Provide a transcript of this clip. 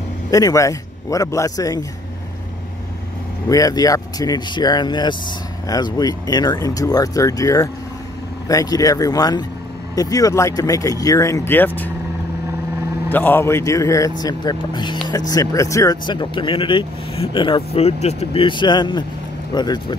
Anyway, what a blessing. We have the opportunity to share in this as we enter into our third year. Thank you to everyone. If you would like to make a year-end gift to all we do here at Siempre, here at Central Community in our food distribution, whether it's with